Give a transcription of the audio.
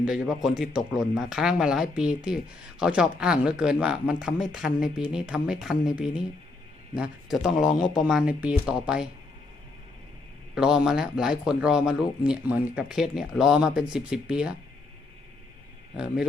โดยเฉพาะคนที่ตกหล่นมาค้างมาหลายปีที่เขาชอบอ้างเหลือเกินว่ามันทำไม่ทันในปีนี้ทำไม่ทันในปีนี้ นะจะต้องรองบประมาณในปีต่อไป รอมาแล้ว หลายคนรอมารู้เนี่ยเหมือนกับเคสเนี่ยรอมาเป็น10 10ปีแล้ว ไม่